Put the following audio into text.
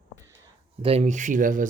Daj mi chwilę.